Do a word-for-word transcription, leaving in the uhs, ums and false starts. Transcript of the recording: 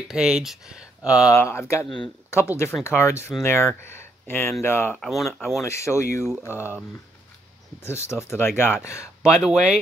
Page. Uh, I've gotten a couple different cards from there, and uh, I wanna I wanna show you um, the stuff that I got. By the way,